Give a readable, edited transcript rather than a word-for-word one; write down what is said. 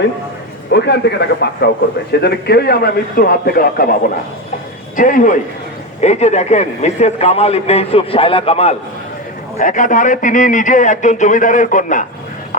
ওইখান থেকে তাকে পাকড়াও করবে। সেজন্য কেউই আমরা মৃত্যুর হাত থেকে রক্ষা পাবো না, যেই হই। এই যে দেখেন মিসেস কামাল ইবনে ইউসুফ, শায়লা কামাল, একাধারে তিনি নিজে একজন জমিদারের কন্যা।